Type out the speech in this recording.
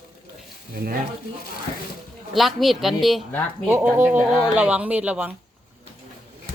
เดี๋ยวนะ ลักมีดกันดิ ลักมีด โอ้โอ้โอ้โอ้ กันจังได๋ ระวังมีดระวัง